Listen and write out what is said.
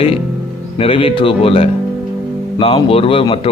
நிறைவேற்றுவது போல நாம் ஒருவர் மற்ற.